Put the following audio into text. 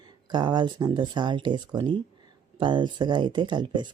కావాల్సినంత సాల్ట్ వేసుకొని పల్చగా అయితే కలిపేసుకో.